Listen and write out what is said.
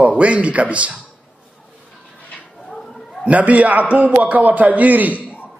Wengi kabisa. Nabii Yaqubu akawa tajiri.